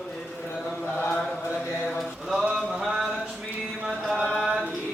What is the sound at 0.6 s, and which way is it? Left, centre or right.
Mantra, left.